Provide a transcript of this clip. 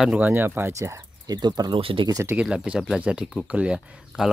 Kandungannya apa aja? Itu perlu sedikit-sedikit lah, bisa belajar di Google ya. Kalau